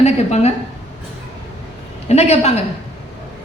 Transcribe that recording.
என்ன கேட்பாங்க? என்ன கேட்பாங்க?